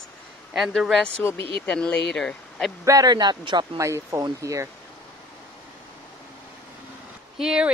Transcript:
And the rest will be eaten later. I better not drop my phone here. Here